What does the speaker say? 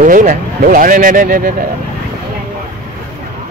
Đủ thứ nè, đủ loại đây nè, đây đây đây.